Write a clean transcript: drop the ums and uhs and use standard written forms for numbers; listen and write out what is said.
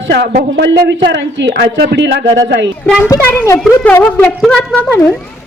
अशा बहुमूल्य विचारांची आजच्या पिढीला गरज आहे. क्रांतिकारी नेतृत्व व व्यक्तिमत्व म्हणून.